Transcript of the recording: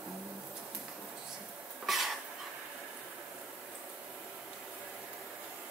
(no speech)